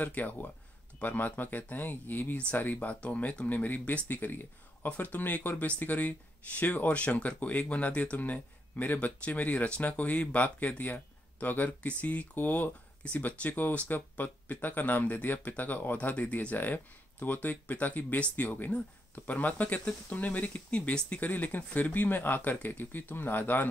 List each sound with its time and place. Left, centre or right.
0.0 s speech: left